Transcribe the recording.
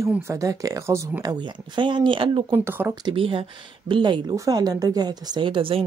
فده غاظهم قوي يعني. فيعني قال له كنت خرجت بيها بالليل، وفعلا رجعت السيدة زينب.